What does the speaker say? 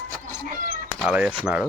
అలా చేస్తున్నాడు.